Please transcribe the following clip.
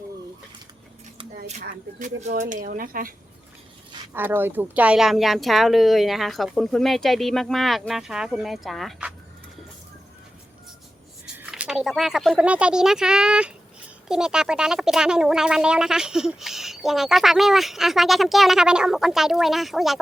ได้ทานเป็นที่เรียบร้อยแล้วนะคะ อร่อยถูกใจรามยามเช้าเลยนะคะ ขอบคุณคุณแม่ใจดีมากๆนะคะ คุณแม่จ๋า วารีบอกว่าขอบคุณคุณแม่ใจดีนะคะ ที่เมตตาเปิดร้านและก็ปิดร้านให้หนูหลายวันแล้วนะคะ ยังไงก็ฝากแม่ว่าอ่ะฝากยายคำแก้วนะคะไว้ในอ้อมอกอ้อมใจด้วยนะโอ้ยายก็